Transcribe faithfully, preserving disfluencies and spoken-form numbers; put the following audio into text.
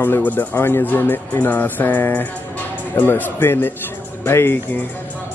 Omelet with the onions in it, you know what I'm saying? A little spinach, bacon.